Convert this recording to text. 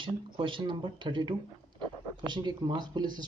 Question number 32 question कि एक मास पुली।